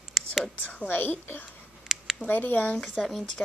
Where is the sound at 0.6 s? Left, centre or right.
Left.